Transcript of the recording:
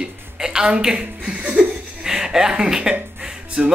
E anche sul